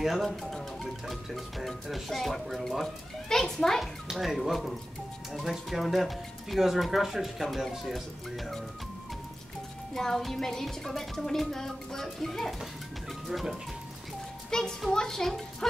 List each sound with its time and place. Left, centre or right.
0.0 s speech: centre
4.1 s speech: centre
9.9 s speech: centre
14.5 s speech: centre